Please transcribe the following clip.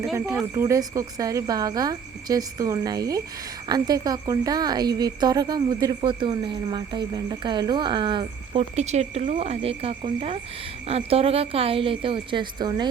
ఎందుకంటే అవి 2 డేస్కి ఒకసారి బాగా వచ్చేస్తూ ఉన్నాయి. అంతేకాకుండా ఇవి త్వరగా ముదిరిపోతూ ఉన్నాయన్నమాట ఈ బెండకాయలు. పొట్టి చెట్టులు, అదే కాకుండా త్వరగా కాయలు అయితే వచ్చేస్తూ ఉన్నాయి.